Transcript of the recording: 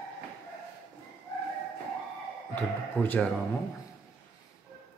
ದೊಡ್ಡ ಪೂಜಾ ರೂಮು.